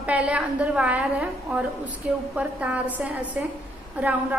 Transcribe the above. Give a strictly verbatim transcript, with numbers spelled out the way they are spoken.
पहले अंदर वायर है और उसके ऊपर तार से ऐसे राउंड।